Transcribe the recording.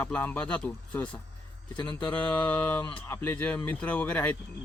आपला आंबा जातो सहसा. त्याच्यानंतर आपले जे मित्र वगैरे आहेत.